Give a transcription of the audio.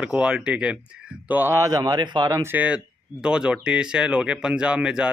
Quality के। तो आज हमारे फार्म से दो झोटी सेल होके पंजाब में जा।